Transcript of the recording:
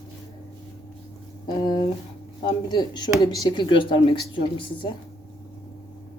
Ben bir de şöyle bir şekil göstermek istiyorum size.